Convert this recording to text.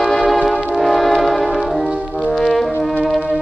(no speech)